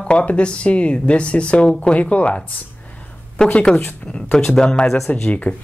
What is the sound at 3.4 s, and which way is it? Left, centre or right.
A woman's voice, centre.